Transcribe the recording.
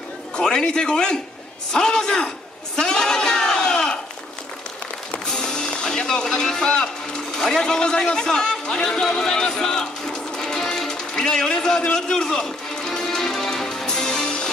これにてごめん、さらばじゃ。さらばじゃ。ありがとうございました。ありがとうございました。ありがとうございました。皆米沢で待っておるぞ。